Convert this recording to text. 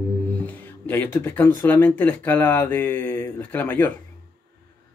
Ya yo estoy pescando solamente la escala mayor.